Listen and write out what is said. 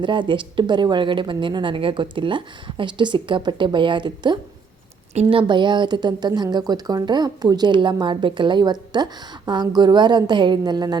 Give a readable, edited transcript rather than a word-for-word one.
ಅದೆಷ್ಟು ಬರೀ ಒಳಗಡೆ ಬಂದೇನೋ ನನಗೆ ಗೊತ್ತಿಲ್ಲ, ಅಷ್ಟು ಸಿಕ್ಕಾಪಟ್ಟೆ ಭಯ ಆಗ್ತಿತ್ತು. ಇನ್ನು ಭಯ ಆಗತೈತೆ ಅಂತಂದು ಹಂಗೆ ಕೂತ್ಕೊಂಡ್ರೆ ಪೂಜೆ ಎಲ್ಲ ಮಾಡಬೇಕಲ್ಲ. ಇವತ್ತು ಗುರುವಾರ ಅಂತ ಹೇಳಿದ್ನಲ್ಲ ನಾನು.